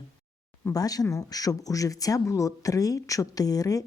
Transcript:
Бажано, щоб у живця було 3-4.